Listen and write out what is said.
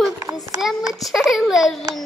The sandwich are legendary.